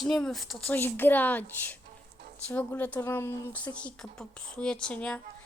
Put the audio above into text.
Zaczniemy w to coś grać. Czy w ogóle to nam psychikę popsuje, czy nie?